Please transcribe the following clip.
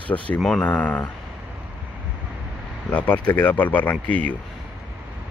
Eso es Simona, la parte que da para el Barranquillo.